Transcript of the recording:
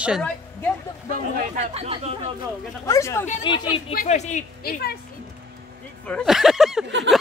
Alright, get the Okay, go, go, go, go. Get the question. Where's my Eat, eat, eat first, eat, eat. Eat first. Eat first.